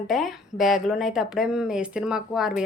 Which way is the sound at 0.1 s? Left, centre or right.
Centre.